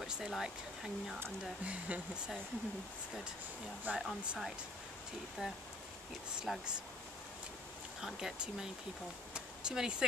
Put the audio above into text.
Which they like hanging out under. So it's good, yeah, right on site to eat the slugs. Can't get too many people, too many things.